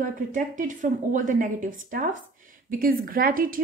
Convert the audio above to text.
Are protected from all the negative stuffs, because gratitude.